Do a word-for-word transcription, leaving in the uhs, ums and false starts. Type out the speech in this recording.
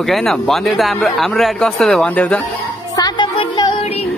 होइन भनिदेऊ त, हाम्रो हाम्रो राइड कस्तो थियो भनिदेऊ त। सातो पुत्लो।